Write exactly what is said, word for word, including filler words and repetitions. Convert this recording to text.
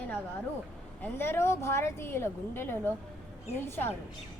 గారు ఎందరో భారతీయుల గుండెలలో నిలిచారు.